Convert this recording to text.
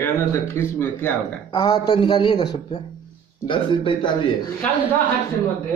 ना तो खीस में क्या होगा? हाँ तो निकालिए 10 रुपया। 10 रुपये निकालिए। निकाल दो हाथ से मत।